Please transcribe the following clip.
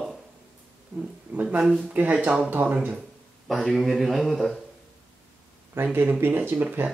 មិនបានគេហែកចោលឧបត្ថម្ភហ្នឹងចឹង បាទយមានរឿងអីមើលទៅ ក្រែងគេទាំងពីរនាក់ជាមិត្តភក្តិ។